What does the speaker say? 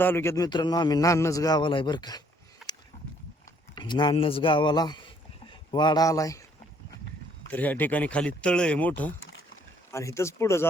तालुक्यात मित्रांनो आम्ही नान्नज गावाला आहे बरं का. नान्नज गावाला वाडा आलाय. तर ह्या ठिकाणी खाली तळ आहे मोठं आणि इथंच पुढं जा.